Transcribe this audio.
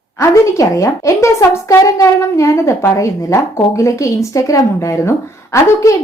അതെനിക്കറിയാം. എന്റെ സംസ്കാരം കാരണം ഞാനത് പറയുന്നില്ല. കോകിലയ്ക്ക് ഇൻസ്റ്റാഗ്രാം ഉണ്ടായിരുന്നു. അതൊക്കെ.